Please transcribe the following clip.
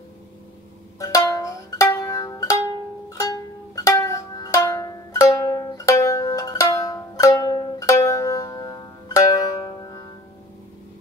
(no speech)